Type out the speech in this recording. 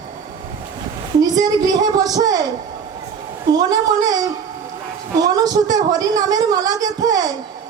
নিজের গৃহে বসে মনে মনে মনসুতে হরি নামের মালা গেথে।